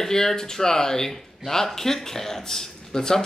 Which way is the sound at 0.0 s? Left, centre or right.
Centre.